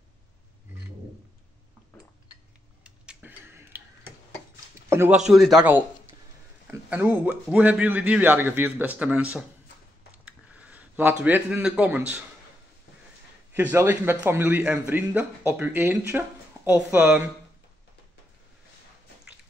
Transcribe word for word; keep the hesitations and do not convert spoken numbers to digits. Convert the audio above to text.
En hoe was jullie dag al? En, en hoe, hoe hebben jullie nieuwjaar gevierd, beste mensen? Laat weten in de comments. Gezellig met familie en vrienden, op uw eentje, of uh,